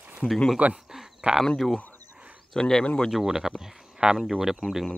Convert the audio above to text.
ดึงมันก่อน ขามันอยู่ ส่วนใหญ่มันบ่อยู่นะครับ ขามันอยู่ เดี๋ยวผมดึงมัน